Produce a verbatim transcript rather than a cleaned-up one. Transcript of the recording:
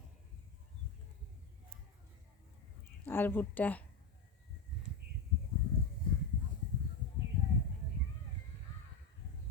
আর ভুট্টা।